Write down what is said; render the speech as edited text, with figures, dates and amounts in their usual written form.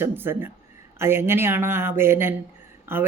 ശംസന്. അതെങ്ങനെയാണ് ആ വേനൻ ആ